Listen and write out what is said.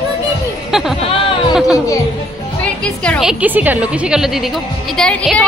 ठीक है, फिर किस करो? एक किसी कर लो, किसी कर लो दीदी को। इधर। एक।